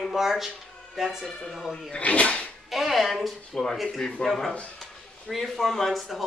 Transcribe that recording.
March, that's it for the whole year. And For like 3, 4 months? 3 or 4 months, the whole.